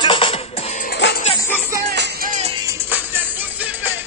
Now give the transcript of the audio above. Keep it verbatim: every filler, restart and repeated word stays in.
Pump that pussy.